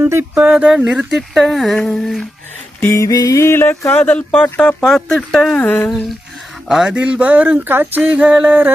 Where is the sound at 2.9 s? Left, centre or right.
Left.